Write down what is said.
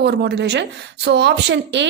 Overmodulation. So option A.